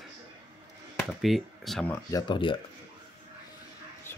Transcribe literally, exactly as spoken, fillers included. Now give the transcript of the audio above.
Tapi sama jatuh dia.